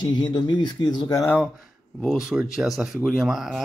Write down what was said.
Atingindo 1000 inscritos no canal, vou sortear essa figurinha maravilhosa.